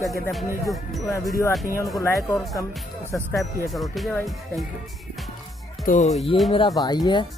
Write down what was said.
क्या कहते हैं, अपनी जो वीडियो आती हैं उनको लाइक और कम सब्सक्राइब किया करो, ठीक है भाई, thank you. तो ये मेरा भाई है।